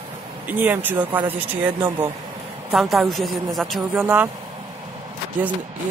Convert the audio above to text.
I nie wiem, czy dokładać jeszcze jedną, bo tamta już jest jedna zaczerwiona. Jest.